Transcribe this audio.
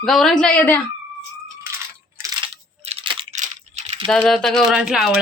गौरांशला ये द्या. दादा, आता गौरांशला आवळ.